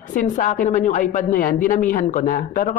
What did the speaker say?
Since sa akin naman yung iPad na yan, dinamihan ko na. Pero